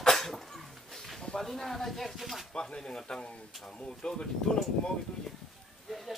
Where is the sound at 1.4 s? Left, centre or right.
Centre.